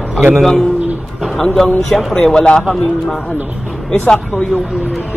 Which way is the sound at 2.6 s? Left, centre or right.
Centre.